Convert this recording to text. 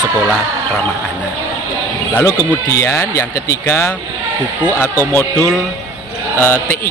Sekolah Ramah Anak. Lalu kemudian yang ketiga, buku atau modul TIK.